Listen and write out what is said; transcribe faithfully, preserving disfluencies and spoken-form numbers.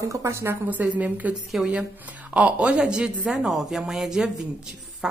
Vim compartilhar com vocês mesmo que eu disse que eu ia... Ó, hoje é dia dezenove, amanhã é dia vinte.